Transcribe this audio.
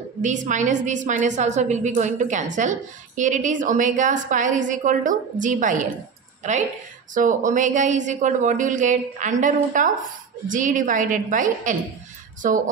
This minus this minus also will be going to cancel. Here it is omega square is equal to G by L, right? So omega is equal to what you will get? Under root of G divided by L. So